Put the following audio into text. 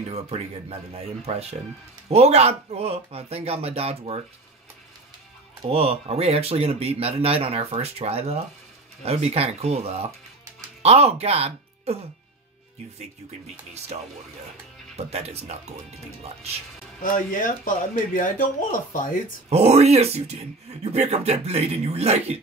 Do a pretty good Metaknight impression. Oh god! Whoa, thank god my dodge worked. Whoa, are we actually gonna beat Metaknight on our first try, though? That would be kind of cool, though. Oh god! Ugh. You think you can beat me, Star Warrior, but that is not going to be much. Yeah, but maybe I don't want to fight. Oh, yes you did. You pick up that blade and you like it.